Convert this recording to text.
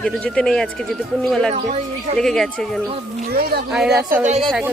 তো যেতে নেই আজকে, যেতে পূর্ণিমা লাগবে, লেগে গেছে এই জন্য। আর এরা সব এই সাইকেল।